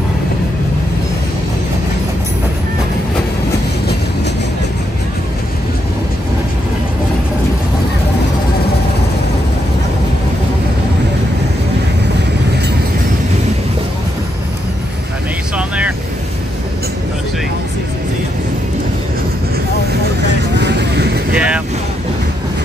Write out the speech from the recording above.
Got an ace on there? Let's see. Yeah.